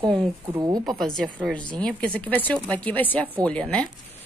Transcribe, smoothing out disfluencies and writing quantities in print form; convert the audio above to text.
Com o cru pra fazer a florzinha, porque isso aqui vai ser a folha, né?